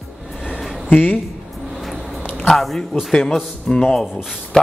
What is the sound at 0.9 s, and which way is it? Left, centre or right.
Speech, left.